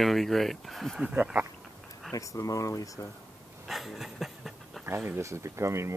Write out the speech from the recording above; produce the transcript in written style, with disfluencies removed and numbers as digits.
Gonna be great. Next to the Mona Lisa. I think this is becoming